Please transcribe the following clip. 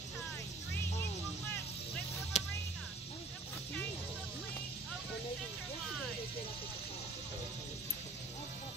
Time, 3 equal lengths with the marina. Simple changes of lead over center line.